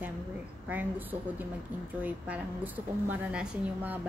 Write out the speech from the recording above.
December. Parang gusto ko din mag-enjoy. Parang gusto kong maranasan yung mga